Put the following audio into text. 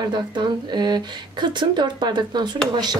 Bardaktan katın, 4 bardaktan sonra yavaş.